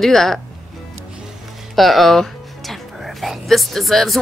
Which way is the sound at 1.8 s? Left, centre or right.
Centre.